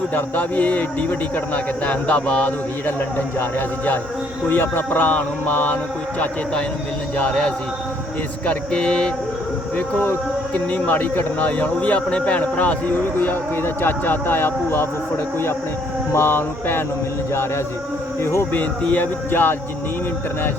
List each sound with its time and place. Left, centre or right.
0.1 s music: left
1.5 s speech: left
4.4 s music: left
6.1 s speech: left
10.5 s speech: left
13.1 s speech: left
16.1 s speech: left
18.2 s speech: left
18.5 s music: left